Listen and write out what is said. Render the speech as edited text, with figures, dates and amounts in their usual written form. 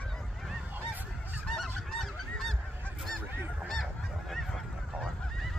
Hopefully it stays over here and over here. Oh my god, I have a fucking car.